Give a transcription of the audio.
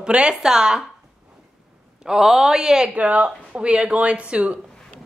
Sorpresa! Oh yeah, girl. We are going to.